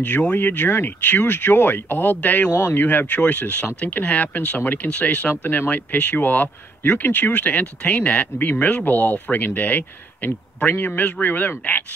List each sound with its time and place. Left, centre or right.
0.4 s speech: left